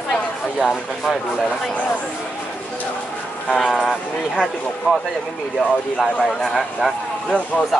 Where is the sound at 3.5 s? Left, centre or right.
Centre.